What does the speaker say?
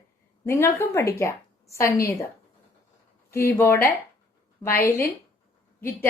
നിങ്ങൾക്കും പഠിക്കാം സംഗീതം. Keyboard, violin, guitar.